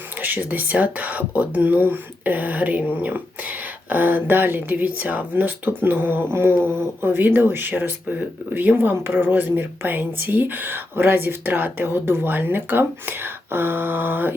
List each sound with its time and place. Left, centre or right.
0.2 s speech: right